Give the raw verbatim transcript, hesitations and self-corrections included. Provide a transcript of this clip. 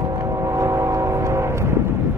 (no speech)